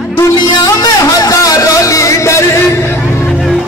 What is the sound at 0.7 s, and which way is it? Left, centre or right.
Music, left.